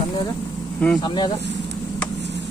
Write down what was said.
सामने आजा, सामने आजा।